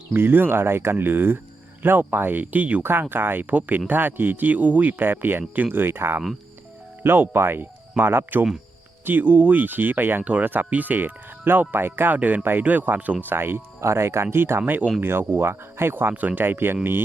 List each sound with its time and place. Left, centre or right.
0.1 s speech: right
2.8 s speech: right